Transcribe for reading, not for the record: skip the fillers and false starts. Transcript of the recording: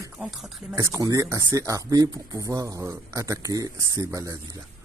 Est-ce qu'on est assez armé pour pouvoir attaquer ces maladies-là?